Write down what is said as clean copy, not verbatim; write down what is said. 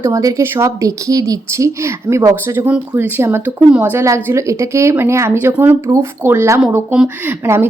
তোমাদেরকে সব দেখিয়ে দিচ্ছি। আমি বক্সটা যখন খুলছি আমার তো খুব মজা লাগছিলো। এটাকে মানে আমি যখন প্রুফ করলাম ওরকম, মানে আমি।